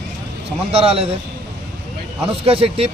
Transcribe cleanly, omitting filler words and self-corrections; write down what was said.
సమంత రాలేదే. అనుష్క శెట్టి.